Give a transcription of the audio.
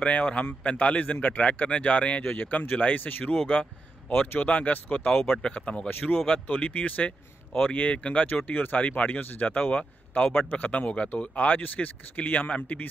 रहे हैं और हम 45 दिन का ट्रैक करने जा रहे हैं जो 1 जुलाई से शुरू होगा और 14 अगस्त को ताऊबट पे ख़त्म होगा। शुरू होगा तोली पीर से और ये गंगा चोटी और सारी पहाड़ियों से जाता हुआ ताऊबट पे ख़त्म होगा। तो आज इसके लिए हम MTB।